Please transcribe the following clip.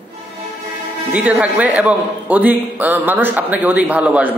দিতে থাকবে এবং অধিক মানুষ আপনাকে অধিক ভালোবাসবে।